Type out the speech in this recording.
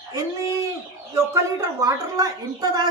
ఎన్ని 1 లీటర్ వాటర్లో ఎంత?